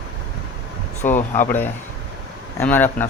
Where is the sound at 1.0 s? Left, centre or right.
Left.